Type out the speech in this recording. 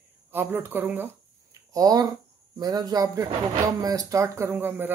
Upload करूंगा। और मेरा जो अपडेट प्रोग्राम मैं स्टार्ट करूंगा, मेरा।